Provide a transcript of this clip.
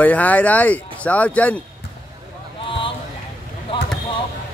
12 đây, 6-9.